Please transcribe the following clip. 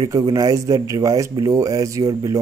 Recognize the device below as your belonging.